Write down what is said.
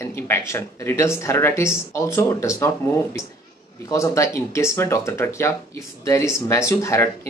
Impaction. Riedel's thyroiditis also does not move because of the encasement of the trachea. If there is massive thyroid